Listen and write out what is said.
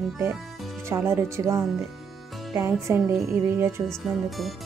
అంటే చాలా రుచిగా ఉంది. Thanks అండి ఈ వీడియో చూసినందుకు.